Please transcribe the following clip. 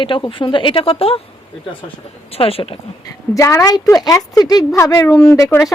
এটা খুব সুন্দর। এটা কত? এটা 600 টাকা। 600 টাকা। যারা একটু অ্যাস্থেটিক ভাবে রুম ডেকোরেশন।